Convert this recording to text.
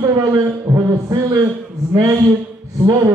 Голосили з неї слово.